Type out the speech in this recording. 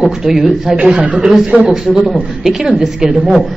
告という最高裁に特別抗告することもできるんですけれども、